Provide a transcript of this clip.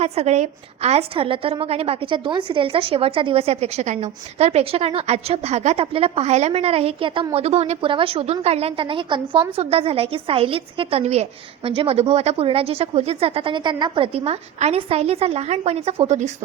आहात सगळे? आज ठरलं तर मग आणि बाकीच्या दोन सिरियलचा शेवटचा दिवस आहे प्रेक्षकांनो. तर प्रेक्षकांनो, आजच्या भागात आपल्याला पाहायला मिळणार आहे की आता मधुभाऊने पुरावा शोधून काढला आणि त्यांना हे कन्फर्मसुद्धा झालं आहे की सायलीच हे तन्वी आहे. म्हणजे मधुभाऊ आता पूर्णाजीच्या खोलीत जातात आणि त्यांना प्रतिमा आणि सायलीचा लहानपणीचा फोटो दिसतो.